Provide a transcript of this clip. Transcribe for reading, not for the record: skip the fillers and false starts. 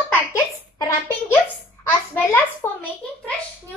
Packets, wrapping gifts, as well as for making fresh new.